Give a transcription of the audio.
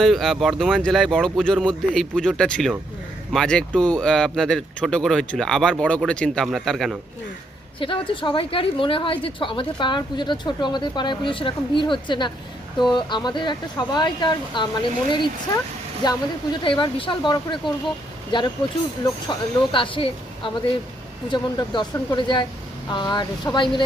বর্ধমান জেলায় বড় পুজোর মধ্যে এই পুজোটা ছিল, মাঝে একটু আপনাদের ছোট করে হচ্ছিল, আবার বড় করে চিন্তা ভাবনা, তার কেন? সেটা হচ্ছে সবাইকারই মনে হয় যে আমাদের পাড়ার পুজোটা ছোট, আমাদের পাড়ায় পুজো সেরকম ভিড় হচ্ছে না। তো আমাদের একটা সবাইকার মানে মনের ইচ্ছা যে আমাদের পুজোটা এবার বিশাল বড় করে করব, যেন প্রচুর লোক আসে, আমাদের পূজা মণ্ডপ দর্শন করে যায়, আর সবাই মিলে।